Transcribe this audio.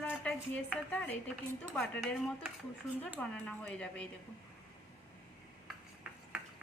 ঘিয়ের সাথে, আর এটা কিন্তু বাটারের মতো খুব সুন্দর বানানো হয়ে যাবে। এই দেখুন।